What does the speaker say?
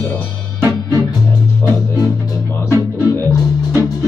And father and the mother together.